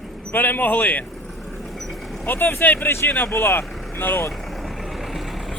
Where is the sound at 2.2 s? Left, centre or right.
Left.